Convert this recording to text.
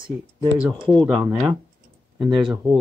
See, there's a hole down there, and there's a hole.